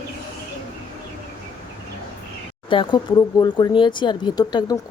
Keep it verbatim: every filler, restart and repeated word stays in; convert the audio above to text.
দেখো পুরো গোল করে নিয়েছি আর ভেতরটা একদম।